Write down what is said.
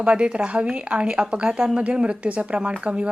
अबाधित राहावी आणि अपघातांमधील मृत्यूचं प्रमाण कमी.